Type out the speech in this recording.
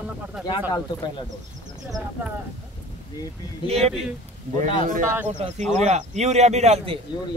क्या डालते हो पहला dose? DAP, urea भी डालते।